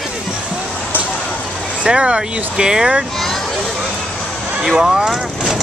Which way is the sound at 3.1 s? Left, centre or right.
Centre.